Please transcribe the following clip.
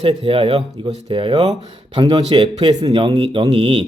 대하여 방정식 fs는 0이.